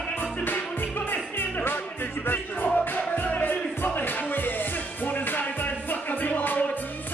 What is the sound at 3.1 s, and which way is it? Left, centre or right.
Music, left.